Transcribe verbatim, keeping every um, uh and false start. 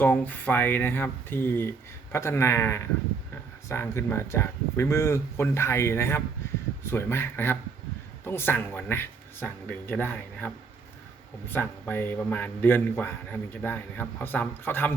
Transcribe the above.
กองไฟนะครับที่พัฒนา สร้างขึ้นมาจากฝีมือคนไทยนะครับ สวยมากนะครับ ต้องสั่งก่อนนะ สั่งถึงจะได้นะครับ ผมสั่งไปประมาณเดือนกว่านะครับถึงจะได้นะครับเขาซ้ำเขาทำ